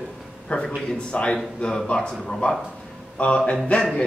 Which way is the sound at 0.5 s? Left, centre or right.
Left.